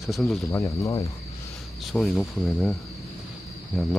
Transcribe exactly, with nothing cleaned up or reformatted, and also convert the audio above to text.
새순들도 많이 안 나와요. 수온이 높으면은 많이 안